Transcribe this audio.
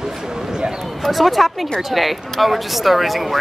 So what's happening here today? Oh, we're just raising awareness.